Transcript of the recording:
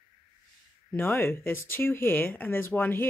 No, there's two here and there's one here.